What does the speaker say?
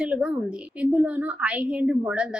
గా ఉంది. ఇందులోనూ high end model.